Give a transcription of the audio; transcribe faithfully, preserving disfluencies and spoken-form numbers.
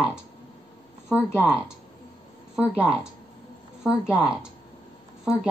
Forget, forget, forget, forget.